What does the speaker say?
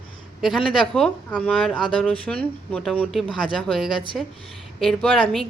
এখানে দেখো আমার আদা রসুন মোটামুটি ভাজা হয়ে গেছে। এরপর আমি